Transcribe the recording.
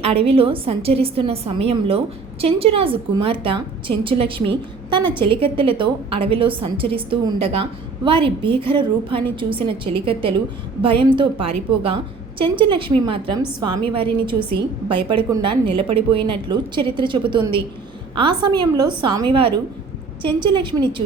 అడవిలో సంచరిస్తున్న సమయంలో చెంచురాజు కుమార్తె చెంచులక్ష్మి తన చెలికత్తెలతో అడవిలో సంచరిస్తూ ఉండగా వారి భీకర రూపాన్ని చూసిన చెలికత్తెలు భయంతో పారిపోగా చెంచులక్ష్మి మాత్రం స్వామివారిని చూసి భయపడకుండా నిలబడిపోయినట్లు చరిత్ర చెబుతుంది. ఆ సమయంలో స్వామివారు చెంచులక్ష్మిని